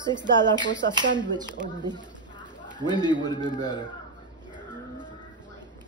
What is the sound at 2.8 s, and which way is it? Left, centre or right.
Speech, centre.